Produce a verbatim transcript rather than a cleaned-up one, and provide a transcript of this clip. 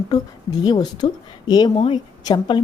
దిగి వస్తూ, ఏమోయ్ చెంపల.